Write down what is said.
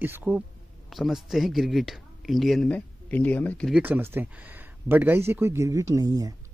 इसको समझते हैं गिरगिट, इंडिया में गिरगिट समझते हैं, बट गाइस ये कोई गिरगिट नहीं है।